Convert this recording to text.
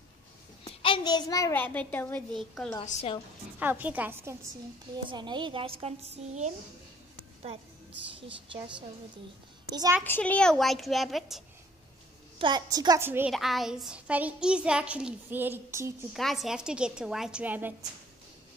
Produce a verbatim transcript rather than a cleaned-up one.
And there's my rabbit over there, Colosso. I hope you guys can see him, please. I know you guys can't see him, but he's just over there. He's actually a white rabbit, but he got red eyes. But he is actually very cute. You guys have to get the white rabbit.